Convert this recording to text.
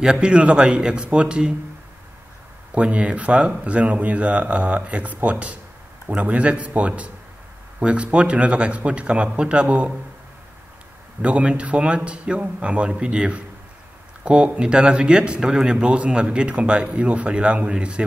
Ya pili unaweza kai export kwenye file, then unabonyeza export. Unabonyeza export. Ku export unaweza ka export kama portable document format hiyo ambayo ni PDF. Kwa nita navigate, nitakuja kwenye browsing navigate kwamba hilo faili langu nilisave.